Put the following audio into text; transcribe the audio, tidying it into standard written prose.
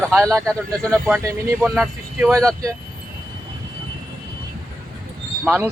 Hailakandi national পয়েন্টে mini বন্যার সৃষ্টি হয়ে যাচ্ছে। মানুষ।